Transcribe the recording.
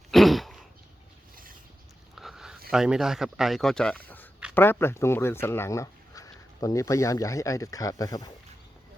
ไอไม่ได้ครับ ไอก็จะ แป๊บเลยตรงบริเวณสันหลังเนาะ ตอนนี้พยายามอย่าให้ไอเด็ดขาดนะครับ